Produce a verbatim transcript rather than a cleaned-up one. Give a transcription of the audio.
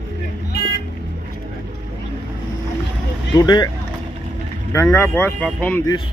Today, Benga boys perform this.